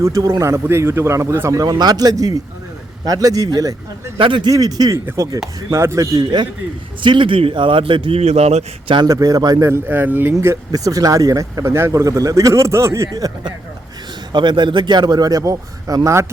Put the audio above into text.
യൂട്യൂബറാണ്, പുതിയ യൂട്യൂബറാണ്, പുതിയ സംരംഭം നാട്ടിലെ ജീവി, നാട്ടിലെ ജീവി അല്ലേ? നാട്ടിലെ TV, okay, നാട്ടിലെ TV, still TV. ആ നാട്ടിലെ TV എന്നാണ് ചാനലിന്റെ പേര്. അപ്പോൾ അതിന്റെ ലിങ്ക് ഡിസ്ക്രിപ്ഷനിൽ ആഡ് ചെയ്യണേ കേട്ടോ, ഞാൻ കൊടുക്കത്തില്ല, നിങ്ങൾ കൊടുത്താൽ മതി. അപ്പോൾ എന്തായാലും ഇതൊക്കെയാണ് പരിപാടി. അപ്പോൾ നാട്ടിൽ.